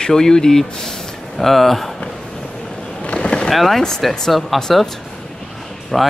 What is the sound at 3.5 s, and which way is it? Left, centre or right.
Speech, centre.